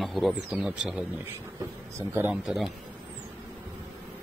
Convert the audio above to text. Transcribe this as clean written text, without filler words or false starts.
Nahoru, abych to měl přehlednější. Semka dám teda.